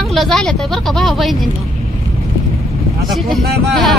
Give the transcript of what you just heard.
चांगलं झालं तर बरं का भाऊ बहिणींना. आता कोण नाही.